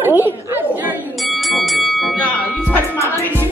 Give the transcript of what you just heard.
Ooh. I dare you, nigga. Nah, you touch my bitch.